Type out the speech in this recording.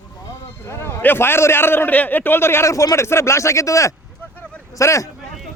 ಏ, ಫೈರ್ದವ್ರು ಯಾರಾದ್ರೂ ನೋಡ್ರಿ. ಏ, ಟೋಲ್ದವ್ರು ಯಾರಾದ್ರೂ ಫೋನ್ ಮಾಡ್ರಿ ಸರ್. Blast ಆಕೈತದ sir.